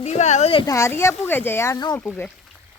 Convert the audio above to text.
દીવા ઓલે ઢારિયા પૂગે જાય, આ નો પૂગે.